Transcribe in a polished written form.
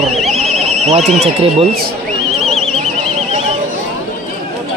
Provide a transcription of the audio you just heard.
Watching Chakri bulls.